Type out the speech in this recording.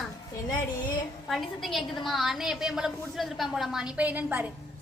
என்னடி? வண்டி சத்தம் கேக்குதுமா. அண்ணன் எப்பயும் போல குடிச்சிட்டு வந்திருப்பான் போலமா. நீ போய் என்னன்னு பாரு.